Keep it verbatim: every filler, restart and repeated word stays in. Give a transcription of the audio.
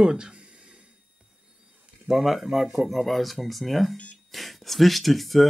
Gut. Wollen wir mal gucken, ob alles funktioniert. Das Wichtigste.